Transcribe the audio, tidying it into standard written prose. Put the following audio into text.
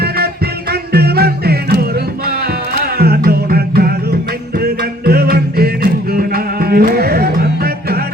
கண்டு வந்தேன் ஒரு மான், உனக்காகும் என்று கண்டு வந்தேன் இங்கு நான். அந்த.